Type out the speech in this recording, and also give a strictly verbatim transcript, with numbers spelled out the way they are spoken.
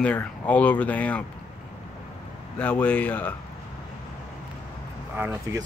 There all over the amp. That way, uh, I don't know if it gets